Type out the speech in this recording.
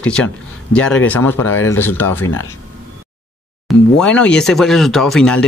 Descripción. Ya regresamos para ver el resultado final. Bueno, y este fue el resultado final de